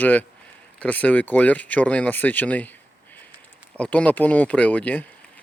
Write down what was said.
Дуже красивий колір, чорний насичений. Авто на повному приводі.